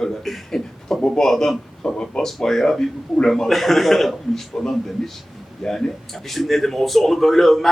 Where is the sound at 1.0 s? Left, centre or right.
Centre.